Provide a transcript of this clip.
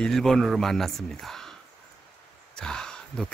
1번으로 만났습니다. 자, 높이.